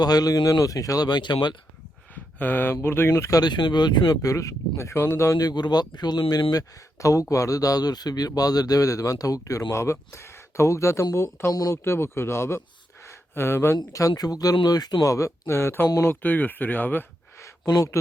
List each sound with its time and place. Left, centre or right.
0.0 s speech: left
2.1 s a sound: left
2.8 s speech: left
3.1 s speech: left
3.4 s speech: left
4.2 s speech: left
5.4 s speech: left
6.5 s speech: left
11.5 s speech: left
11.8 s speech: left
13.1 s a sound: left
14.1 s speech: left
17.7 s speech: left